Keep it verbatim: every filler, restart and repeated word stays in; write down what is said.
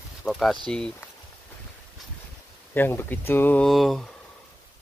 Lokasi yang begitu.